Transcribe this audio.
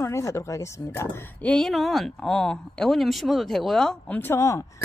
원에 가도록 하겠습니다. 얘는 에오니엄 심어도 되고요. 엄청.